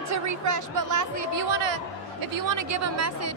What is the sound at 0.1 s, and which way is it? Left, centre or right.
A woman's voice, right.